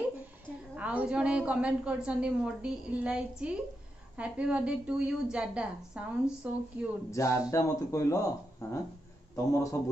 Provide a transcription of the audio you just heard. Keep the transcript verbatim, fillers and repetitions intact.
ଆଉ ଜଣେ କମେଣ୍ଟ କରିଛନ୍ତି ମୋଡି ଇଲାଇଚି, happy birthday to you ଜାଡା, sound so cute. ଜାଡା ମତେ କହିଲ? ହଁ, ତମର ସବୁ।